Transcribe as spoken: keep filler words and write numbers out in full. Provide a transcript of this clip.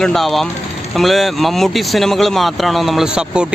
ഉണ്ടാവാം. നമ്മൾ മമ്മൂട്ടി സിനിമകൾ മാത്രമാണോ നമ്മൾ സപ്പോർട്ട്?